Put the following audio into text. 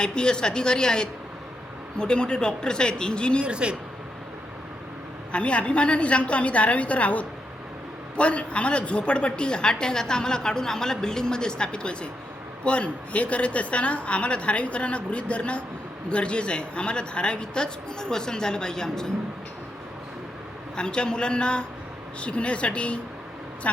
IPS अधिकारी आहेत, मोठे मोठे डॉक्टर्स आहेत, इंजिनियर्स आहेत. आम्ही अभिमानाने सांगतो आम्ही धारावीकर आहोत, पण आम्हाला झोपडपट्टी हा टॅग आता आम्हाला काढून आम्हाला बिल्डिंगमध्ये स्थापित व्हायचं आहे. पण हे करत असताना आम्हाला धारावीकरांना गृहीत धरणं गरजेचं आहे. आम्हाला धारावीतच पुनर्वसन झालं पाहिजे आमचं. आमच्या मुलांना शिकण्यासाठी.